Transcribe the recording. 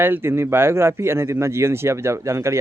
તેમની બાયોગ્રાફી અને તેમના જીવન વિશે આપ જાણકારી.